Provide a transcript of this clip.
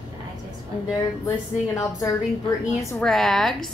And they're listening and observing Brittany's rags.